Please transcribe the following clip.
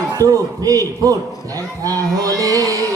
2 3 4। দেখা হলে।